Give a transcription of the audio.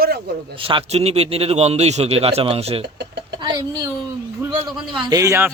শাকচুন্নি পেতনির গন্ধই শোকে কাঁচা মাংসের। আর এমনি ভুলভাল দোকান দিয়ে মাংস। এই যে আমার।